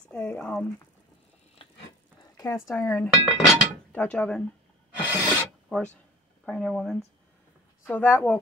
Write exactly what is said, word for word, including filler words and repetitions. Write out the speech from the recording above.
A um, cast iron Dutch oven, of course, Pioneer Woman's. So that will